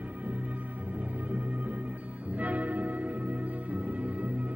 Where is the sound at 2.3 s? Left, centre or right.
Right.